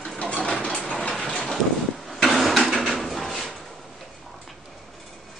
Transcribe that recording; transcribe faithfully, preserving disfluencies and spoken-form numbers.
(no speech)